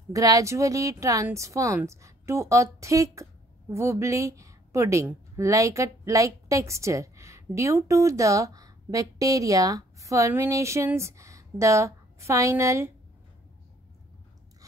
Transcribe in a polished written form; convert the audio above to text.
Gradually transforms to a thick, wobbly pudding like texture. Due to the bacteria fermentations, the final